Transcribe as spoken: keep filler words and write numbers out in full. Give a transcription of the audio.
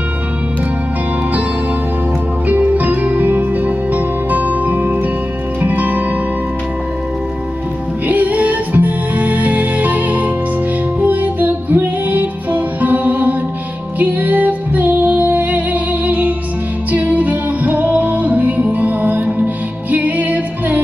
Give thanks with a grateful heart. Give thanks to the Holy One. Give thanks.